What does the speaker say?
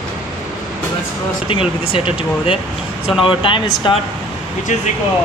Everything will be set over there. So now our time is start, which is equal.